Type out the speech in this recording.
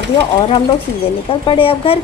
दिया और हम लोग सीधे निकल पड़े अब घर।